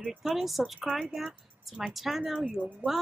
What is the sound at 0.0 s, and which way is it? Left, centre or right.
Speech, centre.